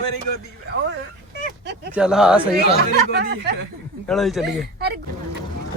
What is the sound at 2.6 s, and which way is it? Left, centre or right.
Speech, right.